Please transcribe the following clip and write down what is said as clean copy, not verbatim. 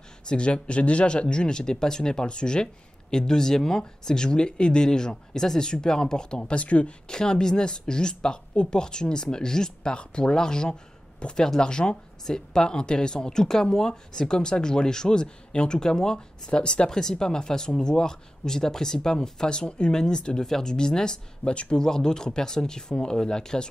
C'est que j'ai déjà, d'une, j'étais passionné par le sujet. Et deuxièmement, c'est que je voulais aider les gens. Et ça, c'est super important parce que créer un business juste par opportunisme, juste pour l'argent, pour faire de l'argent, c'est pas intéressant. En tout cas, moi, c'est comme ça que je vois les choses. Et en tout cas, moi, si tu n'apprécies pas ma façon de voir ou si tu n'apprécies pas mon façon humaniste de faire du business, bah, tu peux voir d'autres personnes qui font la création.